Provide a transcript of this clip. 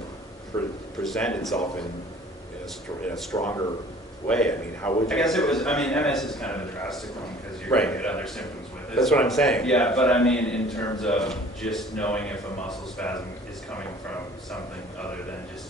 present itself in a stronger way? I mean, how would you? I guess it was, I mean, MS is kind of a drastic one because you're going to get other symptoms with it. That's what I'm saying. Yeah, but I mean, in terms of just knowing if a muscle spasm is coming from something other than just